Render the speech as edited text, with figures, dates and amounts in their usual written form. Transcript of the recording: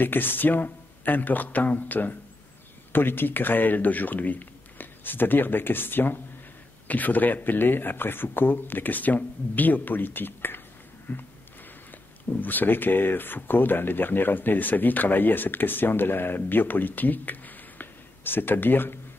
Des questions importantes politiques réelles d'aujourd'hui, c'est-à-dire des questions qu'il faudrait appeler, après Foucault, des questions biopolitiques. Vous savez que Foucault, dans les dernières années de sa vie, travaillait à cette question de la biopolitique, c'est-à-dire